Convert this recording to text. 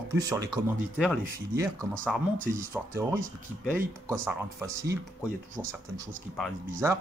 Plus sur les commanditaires, les filières, comment ça remonte ces histoires de terrorisme, qui paye, pourquoi ça rentre facile, pourquoi il y a toujours certaines choses qui paraissent bizarres.